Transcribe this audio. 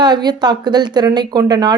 தாக்குதல் திறனை கொண்ட நாடு.